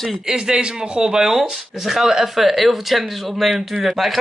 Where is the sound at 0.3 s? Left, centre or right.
Right.